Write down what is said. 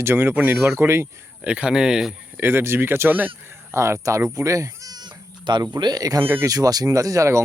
জমির উপর নির্ভর করেই এখানে এদের জীবিকা চলে। আর তার উপরে এখানকার কিছু বাসিন্দা আছে যারা।